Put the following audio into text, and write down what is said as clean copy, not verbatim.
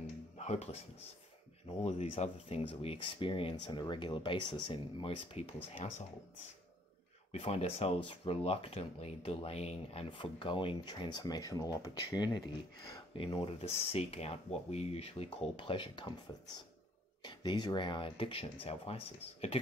hopelessness and all of these other things that we experience on a regular basis in most people's households. We find ourselves reluctantly delaying and forgoing transformational opportunity in order to seek out what we usually call pleasure comforts. These are our addictions, our vices.